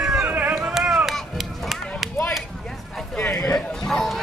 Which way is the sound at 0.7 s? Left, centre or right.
Centre.